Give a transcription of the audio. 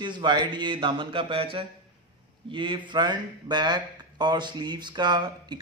Wide ये दामन का पैच है। ये फ्रंट, बैक और स्लीव्स का।